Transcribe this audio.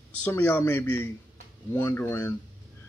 Some of y'all may be wondering